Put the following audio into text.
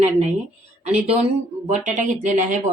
नाही. आणि 2 बटाटा घेतलेला आहे.